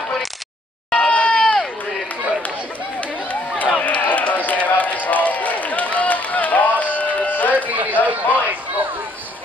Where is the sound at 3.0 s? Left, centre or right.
Left.